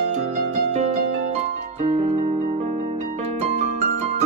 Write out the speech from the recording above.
(no speech)